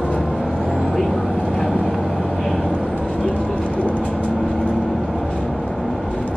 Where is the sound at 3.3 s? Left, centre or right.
Left.